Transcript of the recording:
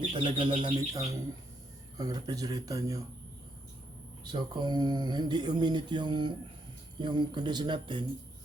Hindi talaga lalamig ang refrigerator nyo. So kung hindi uminit yung condenser natin,